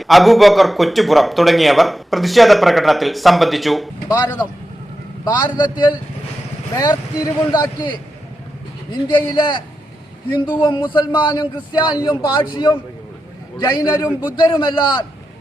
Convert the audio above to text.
അബൂബക്കർ കൊറ്റുപുറം തുടങ്ങിയവർ പ്രതിഷേധ പ്രകടനത്തിൽ സംബന്ധിച്ചു. ഭാരതത്തിൽ വേർതിരിവുണ്ടാക്കി ഇന്ത്യയിലെ ഹിന്ദുവും മുസൽമാനും ക്രിസ്ത്യാനിയും പാഴ്സിയും ജൈനരും ബുദ്ധരുമെല്ലാം.